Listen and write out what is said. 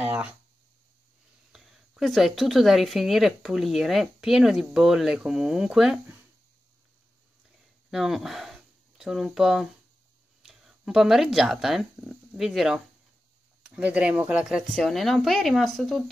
Questo è tutto da rifinire e pulire, pieno di bolle comunque. No, sono un po' amareggiata, eh. Vi dirò. Vedremo con la creazione. No, poi è rimasto tutto.